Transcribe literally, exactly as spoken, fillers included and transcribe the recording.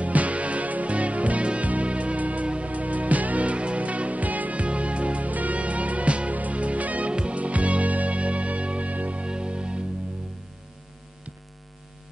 (no speech)